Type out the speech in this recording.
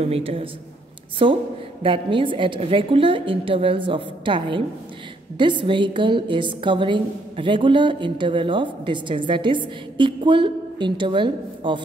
Kilometers. So that means at regular intervals of time, this vehicle is covering regular interval of distance, that is equal interval of